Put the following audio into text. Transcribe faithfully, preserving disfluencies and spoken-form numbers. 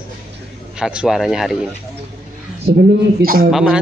Hak suaranya hari ini. Sebelum kita Mama.